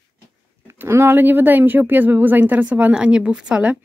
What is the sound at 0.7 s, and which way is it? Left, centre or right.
Speech, right.